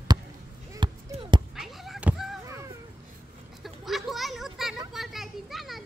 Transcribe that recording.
अहिले उता पल्टाइदिन्छ।